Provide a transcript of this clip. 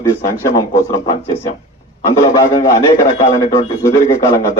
సంక్షేమం కోసం పనిచేశాం. అందులో భాగంగా అనేక రకాలైనటువంటి సుదీర్ఘకాలంగా.